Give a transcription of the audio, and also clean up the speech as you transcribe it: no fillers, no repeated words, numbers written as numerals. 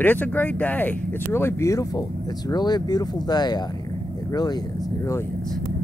But it's a great day. It's really beautiful. It's really a beautiful day out here. It really is. It really is.